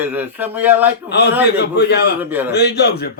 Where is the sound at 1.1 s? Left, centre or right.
Left.